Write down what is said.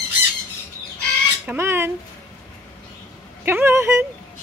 Come on. Come on.